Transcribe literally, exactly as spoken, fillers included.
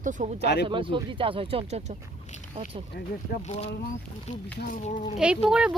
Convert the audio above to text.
তো সবুজ চাষ হয়, মানে সবজি চাষ হয়। চল চল চল, আচ্ছা। এক একটা বোয়াল মাছ কত বিশাল বড় বড়। এই পুকুরে।